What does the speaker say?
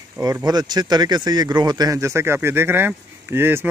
और बहुत अच्छे तरीके से ये ग्रो होते हैं। जैसा कि आप ये देख रहे हैं, ये इसमें।